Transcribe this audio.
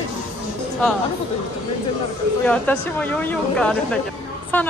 あのこと言うと全然なるから。いや、私も44感あるんだけど。サナ。